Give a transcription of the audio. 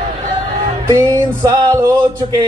3 साल हो चुके।